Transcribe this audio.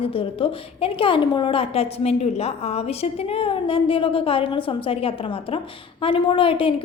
തീർത്തു. എനിക്ക് അനുമോളോട് അറ്റാച്ച്മെൻറ്റും ഇല്ല. ആവശ്യത്തിന് എന്തെങ്കിലുമൊക്കെ കാര്യങ്ങൾ സംസാരിക്കുക അത്രമാത്രം. അനുമോളുമായിട്ട് എനിക്ക്.